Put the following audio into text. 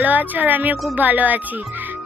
আছো আর আমিও খুব ভালো আছি।